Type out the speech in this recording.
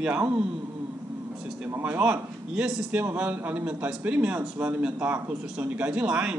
Criar um sistema maior, e esse sistema vai alimentar experimentos, vai alimentar a construção de guidelines.